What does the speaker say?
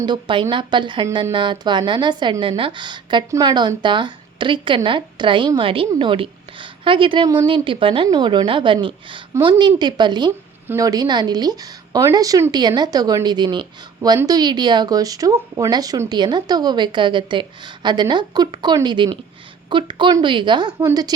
ಒಂದು ಪೈನಾಪಲ್ ಹಣ್ಣನ್ನು ಅಥವಾ ಅನಾನಸ್ ಹಣ್ಣನ್ನು ಕಟ್ ಮಾಡೋವಂಥ ಟ್ರಿಕ್ಕನ್ನು ಟ್ರೈ ಮಾಡಿ ನೋಡಿ. ಹಾಗಿದ್ರೆ ಮುಂದಿನ ಟಿಪ್ಪನ್ನು ನೋಡೋಣ ಬನ್ನಿ. ಮುಂದಿನ ಟಿಪ್ಪಲ್ಲಿ ನೋಡಿ, ನಾನಿಲ್ಲಿ ಒಣಶುಂಠಿಯನ್ನು ತಗೊಂಡಿದ್ದೀನಿ. ಒಂದು ಇಡಿ ಆಗೋಷ್ಟು ಒಣಶುಂಠಿಯನ್ನು ತಗೋಬೇಕಾಗತ್ತೆ. ಅದನ್ನು ಕುಟ್ಕೊಂಡಿದ್ದೀನಿ. ಕುಟ್ಕೊಂಡು ಈಗ ಒಂದು ಚಿಕ್ಕ